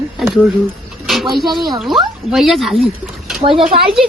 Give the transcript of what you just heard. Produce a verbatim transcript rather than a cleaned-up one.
આ જોડ જોડ. પૈસા નહીં આવું. પૈસા ચાલી. પૈસા ચાલશે.